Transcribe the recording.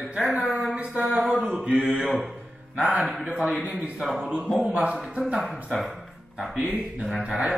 Channel Mr. Hodut. Yo. Nah, di video kali ini Mr. Hodut mau membahas tentang hamster, tapi dengan cara yang